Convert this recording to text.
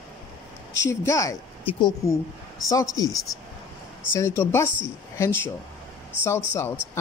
Chief Guy Ikokwu, South-East, Senator Bassey Henshaw, South-South.